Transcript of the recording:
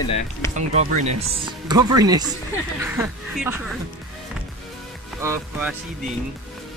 Nila, isang governess. Governess? Future. Of seeding.